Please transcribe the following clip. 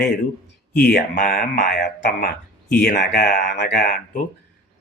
లేదు. ఈ అమ్మ మా అత్తమ్మ ఈనగా అనగా అంటూ.